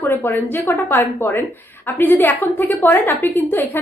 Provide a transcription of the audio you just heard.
করে পড়েন, যে কটা পারেন পড়েন। আপনি যদি এখন থেকে পড়েন, আপনি কিন্তু এখানে।